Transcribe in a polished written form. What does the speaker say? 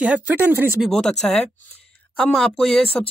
है, fit and finish भी बहुत अच्छा है। अब मैं आपको ये सब।